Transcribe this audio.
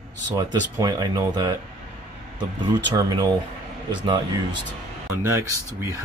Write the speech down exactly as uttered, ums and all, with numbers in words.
So at this point I know that the blue terminal is not used. Next we